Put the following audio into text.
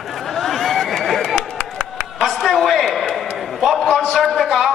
हंसते हुए pop concert में कहा।